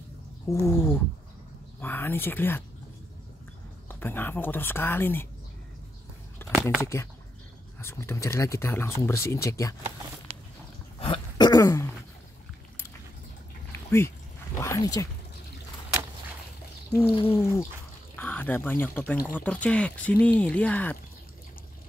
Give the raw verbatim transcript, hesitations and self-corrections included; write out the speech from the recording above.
Uh, wah ini cek, lihat. Topeng apa kotor sekali nih. Kita cek ya. Langsung kita mencari lagi, kita langsung bersihin cek ya. Wih, wah ini cek. Uh, ada banyak topeng kotor cek. Sini lihat.